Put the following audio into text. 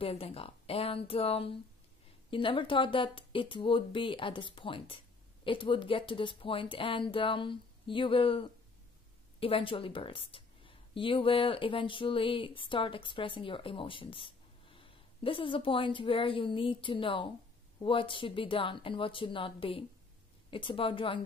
Building up, and you never thought that it would be at this point. It would get to this point, and you will eventually burst. You will eventually start expressing your emotions. This is the point where you need to know what should be done and what should not be. It's about drawing